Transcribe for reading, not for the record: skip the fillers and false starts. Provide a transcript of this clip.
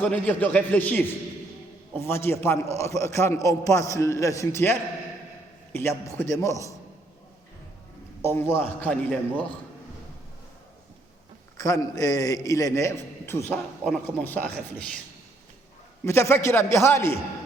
On dire de réfléchir. On va dire, quand on passe le cimetière, il y a beaucoup de morts. On voit quand il est mort, quand il est né, tout ça, on a commencé à réfléchir. Mütefekkiren bihali.